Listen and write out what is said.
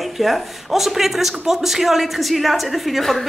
Onze printer is kapot. Misschien al niet gezien laatst in de video van de